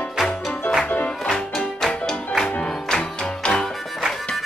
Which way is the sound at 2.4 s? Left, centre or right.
Left.